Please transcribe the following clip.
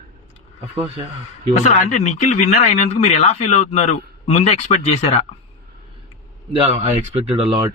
Of course, yeah. అసలు అంటే Nikhil winner అయినందుకు మీరు ఎలా ఫీల్ అవుతున్నారు? ముందే ఎక్స్పెక్ట్ చేశారా? Yeah, I expected a lot.